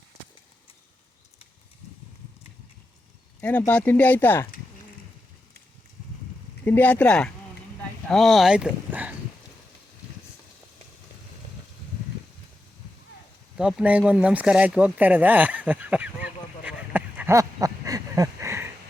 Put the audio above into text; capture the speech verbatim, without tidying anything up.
ಏನಪ್ಪ, ತಿಂಡಿ ಆಯಿತಾ? ತಿಂಡಿ ಆಯ್ತಾ? ಹಾಂ, ಆಯಿತು. ತೋಪ್ನಾಗ ಒಂದು ನಮಸ್ಕಾರ ಹಾಕಿ ಹೋಗ್ತಾ ಇರೋದಾ?